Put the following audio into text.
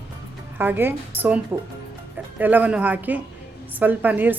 ಹಾಗೆ ಸೋಂಪು ಎಲ್ಲವನ್ನು ಹಾಕಿ ಸ್ವಲ್ಪ ನೀರು.